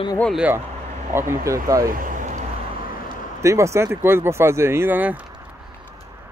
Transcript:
No rolê, ó. Ó como que ele tá aí. Tem bastante coisa pra fazer ainda, né?